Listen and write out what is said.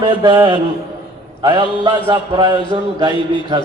দেন। আয় আল্লাহ, যা প্রয়োজন গাইবি।